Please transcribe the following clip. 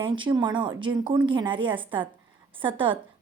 मनं जिंकून घेणारी असतात. सतत.